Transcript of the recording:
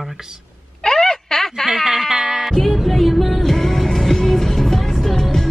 Keep playing my heartstrings faster.